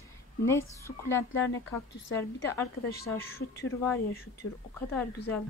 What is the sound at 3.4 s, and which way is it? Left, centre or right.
Speech, left.